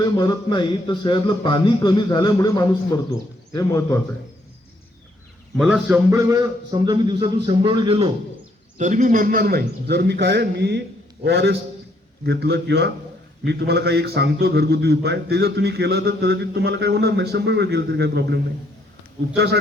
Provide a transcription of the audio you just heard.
मरत नाही, तर शरीरातलं पाणी कमी झाल्यामुळे माणूस मरतो, हे महत्वाचं आहे. मला 100 वेळ, समजा मी दिवसातून 100 वेळ गेलो तरी मी मरणार नाही, जर मी ORS घेतलं किंवा मी तुम्हाला काही एक सांगतो घरगुती उपाय, ते जर तुम्ही केलं तर कदाचित तुम्हाला काही होणार नाही. 100 वेळ गेलं तरी काही प्रॉब्लेम नाही. उपचारासाठी.